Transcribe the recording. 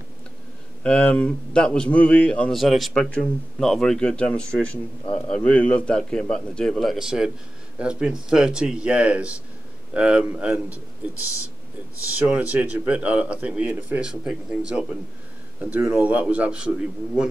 That was Movie on the ZX Spectrum. Not a very good demonstration. I really loved that game back in the day, but like I said, it has been 30 years, and it's shown its age a bit. I think the interface for picking things up and doing all that was absolutely